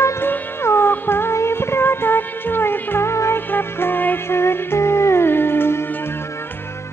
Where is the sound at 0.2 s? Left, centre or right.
Left.